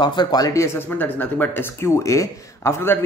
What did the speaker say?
Software quality assessment, that is nothing but SQA. After that, we